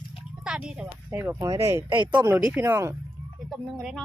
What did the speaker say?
ตาดีแต่ว่า ได้บอกหอยได้ต้มหนูดิพี่น้อง ไปต้มนึงเลยเนาะ